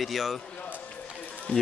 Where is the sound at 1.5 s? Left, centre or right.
Left.